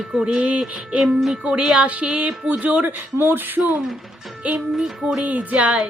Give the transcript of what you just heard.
করে এমনি করে আসে পুজোর মরশুম, এমনি করেই যায়।